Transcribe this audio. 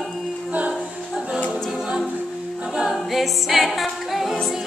They say I'm crazy.